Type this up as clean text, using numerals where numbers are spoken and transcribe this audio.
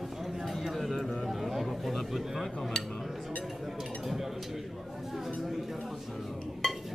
Là, là, là, là. On va prendre un peu de pain quand même. Hein.